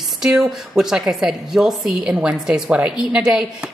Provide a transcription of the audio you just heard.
Stew, which, like I said, you'll see in Wednesday's What I Eat in a Day.